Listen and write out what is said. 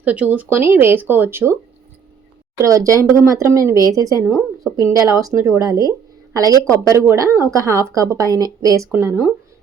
So చూసుకొని వేసుకోవచ్చు. ఇక్కడ ఉజ్జాయింపుగా మాత్రం నేను వేసేసాను. సో పిండి ఎలా వస్తుందో చూడాలి. అలాగే కొబ్బరి కూడా ఒక హాఫ్ కప్ పైన వేసుకున్నాను.